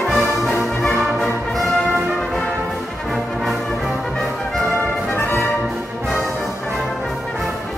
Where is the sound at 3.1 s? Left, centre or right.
Centre.